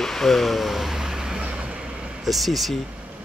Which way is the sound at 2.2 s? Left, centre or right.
Centre.